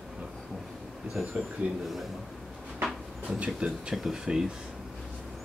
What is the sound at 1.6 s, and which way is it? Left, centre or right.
Speech, right.